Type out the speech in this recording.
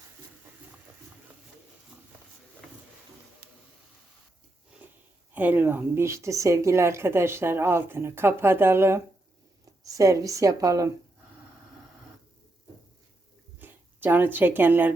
Helvam pişti sevgili arkadaşlar. Altını kapatalım. Servis yapalım. Canı çekenler.